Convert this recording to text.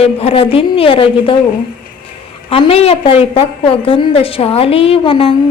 ಭರದಿಂದೆರಗಿದವು. Ameya ಪರಿಪಕ್ವ Gandha ಶಾಲೀವನಂಗಳಗಳು.